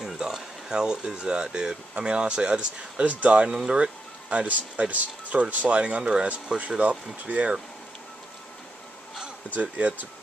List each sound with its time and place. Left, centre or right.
0.0 s speech: centre
3.1 s speech: right
9.6 s speech: right